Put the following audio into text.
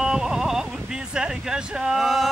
Urpî serkeşa.